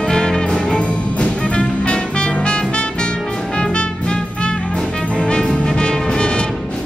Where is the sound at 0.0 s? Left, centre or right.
Centre.